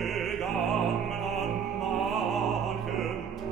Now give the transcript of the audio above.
Gegangen an manchem.